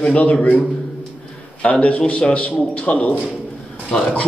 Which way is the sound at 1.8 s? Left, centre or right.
Left.